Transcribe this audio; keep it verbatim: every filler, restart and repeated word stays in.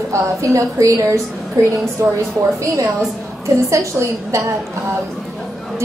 Uh, female creators creating stories for females, because essentially that um,